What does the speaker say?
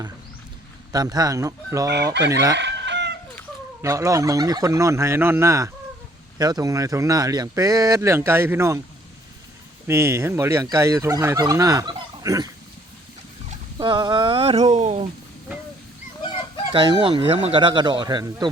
ตามทางเนาะเลาะไปนี่ละ เลาะล่องเมืองมีคนนอนไห้นอนหน้า แถวทงไห้ทงหน้าเลี้ยงเป็ดเลี้ยงไก่พี่น้อง นี่เห็นบ่เลี้ยงไก่อยู่ทงไห้ทงหน้า อ้าโธ่ ไก่ง่วงอยู่มันกระดักกระดอแทนตัว